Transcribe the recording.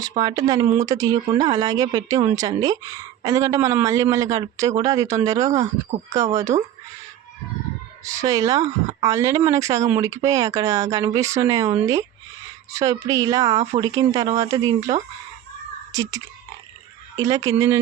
పాటు దాన్ని మూత తీయకుండా అలాగే పెట్టి ఉంచండి. ఎందుకంటే మనం మళ్ళీ మళ్ళీ కలిపితే కూడా అది తొందరగా కుక్ అవ్వదు. సో ఇలా ఆల్రెడీ మనకు సగం ఉడికిపోయి అక్కడ కనిపిస్తూనే ఉంది. సో ఇప్పుడు ఇలా హాఫ్ ఉడికిన తర్వాత దీంట్లో ఇలా కింది.